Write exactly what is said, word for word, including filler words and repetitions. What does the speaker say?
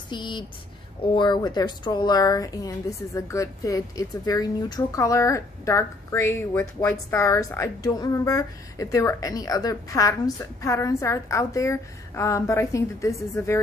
Seat or with their stroller, and this is a good fit. It's a very neutral color, dark gray with white stars. I don't remember if there were any other patterns patterns out, out there, um, but I think that this is a very